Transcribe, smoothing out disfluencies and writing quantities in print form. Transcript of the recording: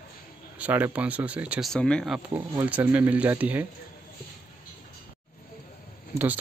550 से 600 में आपको होलसेल में मिल जाती है। दोस्तों।